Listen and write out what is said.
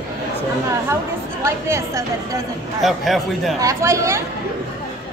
So I'm gonna hold this like this so that it doesn't. Halfway down. Halfway in.